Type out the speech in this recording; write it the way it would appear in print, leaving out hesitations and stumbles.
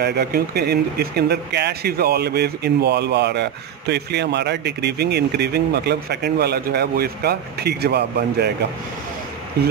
आएगा, क्योंकि इसके अंदर cash is always involve आ रहा है, तो इसलिए हमारा डिक्रीजिंग इंक्रीजिंग मतलब सेकंड वाला जो है वो इसका ठीक जवाब बन जाएगा।